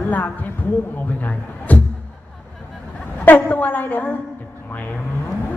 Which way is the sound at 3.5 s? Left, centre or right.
Left.